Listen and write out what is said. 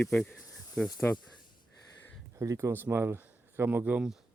Lipek, to jest tak. Helikon Smile Kamogrom.